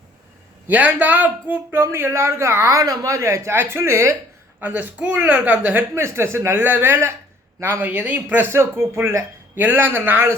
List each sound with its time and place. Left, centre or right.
0.7 s a woman's voice: right
1.8 s speech: right
2.7 s a woman's voice: right
4.6 s a woman's voice: right
5.9 s a woman's voice: right